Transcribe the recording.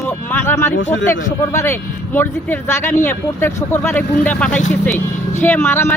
মারামারি প্রত্যেক শুক্রবারে মসজিদের জায়গা নিয়ে প্রত্যেক শুক্রবারে গুন্ডা পাঠাইতেছে, সে মারামারি।